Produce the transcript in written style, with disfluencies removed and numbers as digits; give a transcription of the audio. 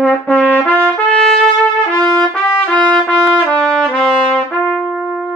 (no speech)